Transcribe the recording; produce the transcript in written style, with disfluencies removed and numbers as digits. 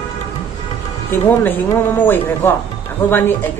ꯍꯤꯡꯍꯣꯝꯅ ꯍꯤꯡꯍꯣꯝ ꯑꯃ ꯑꯣꯏꯈ꯭ꯔꯦꯀꯣ꯫ ꯑꯩꯈꯣꯏꯕꯥꯅꯤ।